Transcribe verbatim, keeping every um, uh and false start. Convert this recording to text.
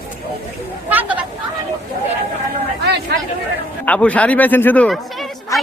আপু শাড়ি পাইছেন শুধু?